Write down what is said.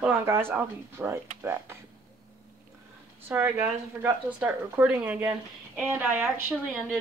Hold on, guys, I'll be right back. Sorry, guys, I forgot to start recording again, and I actually ended